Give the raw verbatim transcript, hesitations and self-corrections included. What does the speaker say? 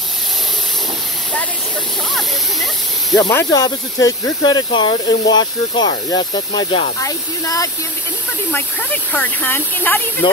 That is your job, isn't it? Yeah, my job is to take your credit card and wash your car. Yes, that's my job. I do not give anybody my credit card, hon. Not even. No.